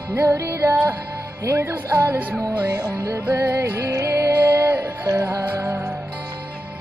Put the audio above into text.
Nou die dag het ons alles mooi onder beheer gehad.